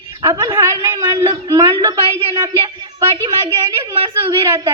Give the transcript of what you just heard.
आपण हार नाही मानलो पाहिजे आणि आपल्या पाठीमागे अनेक माणसं उभी राहतात.